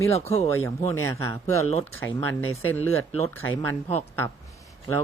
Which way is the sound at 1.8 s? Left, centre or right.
Centre.